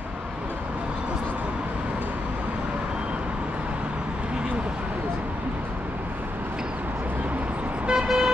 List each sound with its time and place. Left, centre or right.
7.8 s vehicle: right